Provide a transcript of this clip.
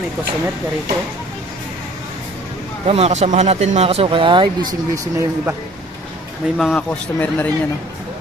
May customer ka rito. Ito, mga kasamahan natin mga kasuki, ay busy-busy na yung iba. May mga customer na rin yan, oh.